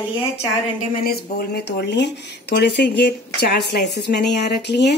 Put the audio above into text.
लिया है। 4 अंडे मैंने इस बोल में तोड़ लिए हैं, थोड़े से ये 4 स्लाइसेस मैंने यहाँ रख लिए हैं।